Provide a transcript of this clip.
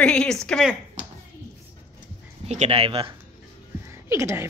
Freeze, come here. Hey, Godiva. Hey, Godiva.